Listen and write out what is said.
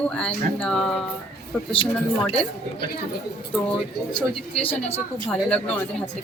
And professional model. তো সৌজিত creation এসে খুব ভালো লাগলো ওনাদের হাত থেকে।